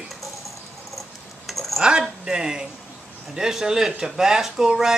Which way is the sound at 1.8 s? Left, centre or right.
Centre.